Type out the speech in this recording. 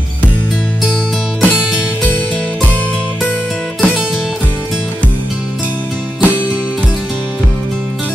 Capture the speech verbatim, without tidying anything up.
(no speech)